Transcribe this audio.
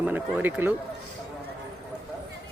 మన కోరికలు.